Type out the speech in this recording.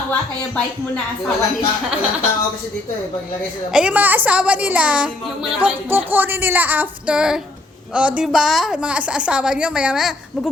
Kaya bike mo na asawa nila. Walang tao kasi dito eh. Paglagay sila. Eh, yung mga asawa nila, Yung mga bike nila. kukunin nila after. O, di ba? Yung mga asawa niyo, maya-maya,